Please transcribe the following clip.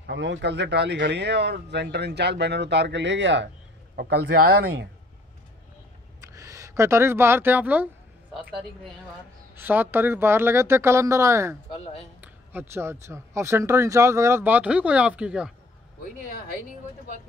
हम लोग कल से ट्राली खड़ी है और centre in charge banner उतार के ले गया है और कल से आया नहीं है। कई तारीख बाहर थे आप लोग? 7 तारीख से हैं बाहर। 7 तारीख बाहर लगे थे, कल अंदर आए हैं? कल आए हैं। अच्छा। अब centre in charge वगैरह बात हुई कोई आपकी क्या? कोई नहीं है ही नहीं कोई तो बात।